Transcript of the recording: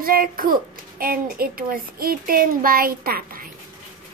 Are cooked and it was eaten by Tatay.